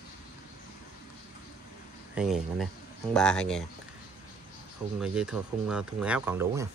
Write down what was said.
2000 anh em, tháng 3 2000. Khung dây thun, thun áo còn đủ ha.